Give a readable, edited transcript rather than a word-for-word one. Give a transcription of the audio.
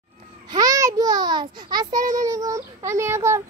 Hi viewers, আসসালামু আলাইকুম। আমি এখন